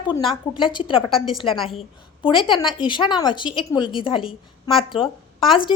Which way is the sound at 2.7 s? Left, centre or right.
Centre.